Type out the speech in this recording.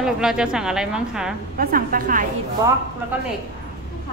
สรุปเราจะสั่งอะไรมั่งคะ ก็สั่งตะข่ายอิฐบล็อกแล้วก็เหล็ก